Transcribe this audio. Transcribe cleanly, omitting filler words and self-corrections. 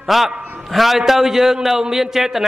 អហើយទៅយើងនៅមានចេតនា។